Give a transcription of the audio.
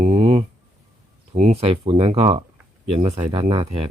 ถุงใส่ฝุ่นนั้นก็เปลี่ยนมาใส่ด้านหน้าแทน